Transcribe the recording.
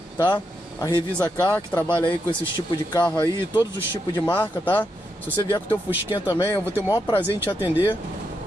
Tá? A Revisa Car, que trabalha aí com esses tipos de carro aí, todos os tipos de marca, tá? Se você vier com o teu Fusquinha também, eu vou ter o maior prazer em te atender.